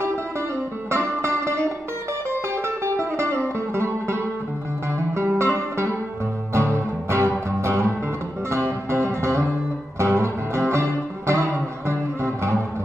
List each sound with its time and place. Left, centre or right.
0.8 s music: right